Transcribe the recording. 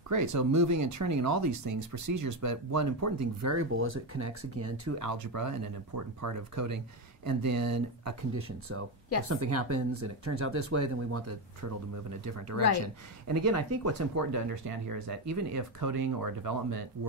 Great, so moving and turning and all these things, procedures, but one important thing, variable, is it connects again to algebra and an important part of coding, and then a condition. So if something happens and it turns out this way, then we want the turtle to move in a different direction. Right. And again, I think what's important to understand here is that even if coding or development